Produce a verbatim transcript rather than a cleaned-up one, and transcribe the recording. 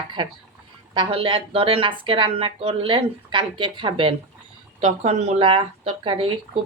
রাখার। তাহলে ধরেন আজকে রান্না করলেন, কালকে খাবেন, তখন মূলা তরকারি খুব।